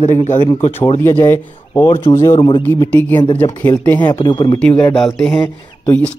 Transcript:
अंदर अगर इनको छोड़ दिया जाए और चूज़े और मुर्गी मिट्टी के अंदर जब खेलते हैं, अपने ऊपर मिट्टी वगैरह डालते हैं, तो इस।